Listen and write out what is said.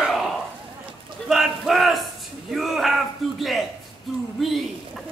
But first, you have to get through me.